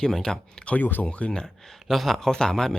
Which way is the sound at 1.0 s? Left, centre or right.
Left.